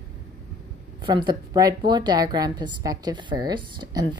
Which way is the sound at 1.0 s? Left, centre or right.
Centre.